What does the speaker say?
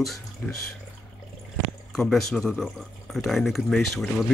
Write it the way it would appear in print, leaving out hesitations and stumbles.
Dus het kan best dat het uiteindelijk het meeste wordt. En wat nu